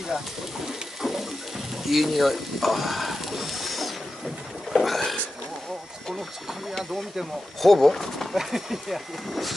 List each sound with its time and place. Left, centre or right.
1.0 s a sound: centre
4.7 s boat: centre
6.8 s speech: centre
7.6 s speech: centre
8.4 s speech: centre